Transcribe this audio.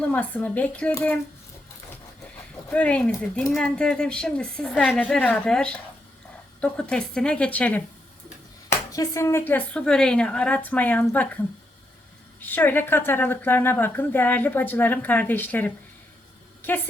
Ilımasını bekledim. Böreğimizi dinlendirdim. Şimdi sizlerle beraber doku testine geçelim. Kesinlikle su böreğini aratmayan, bakın. Şöyle kat aralıklarına bakın değerli bacılarım, kardeşlerim. Kesinlikle.